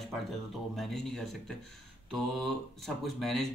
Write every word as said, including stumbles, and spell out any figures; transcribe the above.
पड़ जाता तो वो मैनेज नहीं कर सकते, तो सब कुछ मैनेज।